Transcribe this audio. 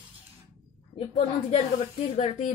Ya pun mun dijan kepedis berarti.